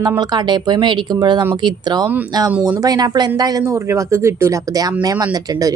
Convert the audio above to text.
നമ്മൾ കടയിൽ പോയി മേടിക്കുമ്പോൾ നമുക്ക് ഇത്രയും 3 പൈനാപ്പിൾ എന്തായാലും 100 രൂപക്ക് കിട്ടൂല. അപ്പോൾ ദേ അമ്മയും വന്നിട്ടുണ്ട്. ഒരു.